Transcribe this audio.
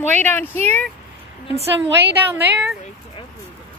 Way down here and some way down there.